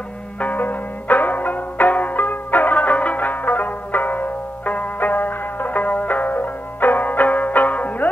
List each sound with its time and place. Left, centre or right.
0.4 s music: left